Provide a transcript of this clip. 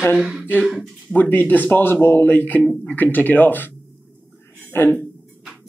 And it would be disposable, you can take it off. And